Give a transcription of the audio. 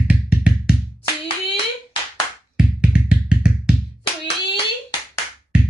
2, 3.